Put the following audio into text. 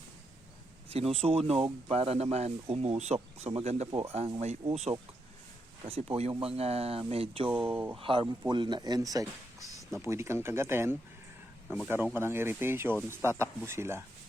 Sinusunog para naman umusok. So maganda po ang may usok kasi po yung mga medyo harmful na insects na pwede kang kagatin, na magkaroon ka ng irritation, tatakbo sila.